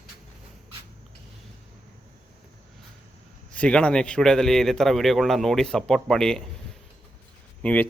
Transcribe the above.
ಸಿಗೋಣ ನೆಕ್ಸ್ಟ್ ವಿಡಿಯೋದಲ್ಲಿ. ಇದೇ ಥರ ವೀಡಿಯೋಗಳನ್ನ ನೋಡಿ ಸಪೋರ್ಟ್ ಮಾಡಿ. ನೀವು.